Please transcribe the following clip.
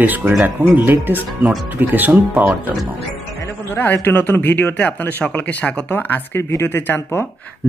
Press করে রাখুন latest notification পাওয়ার জন্য। হ্যালো বন্ধুরা, আরেকটি নতুন ভিডিওতে আপনাদের সকলকে স্বাগত। আজকের ভিডিওতে জানবো।